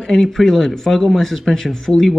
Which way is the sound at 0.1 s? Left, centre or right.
Centre.